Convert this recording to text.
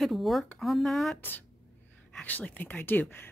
Could work on that. I actually think I do.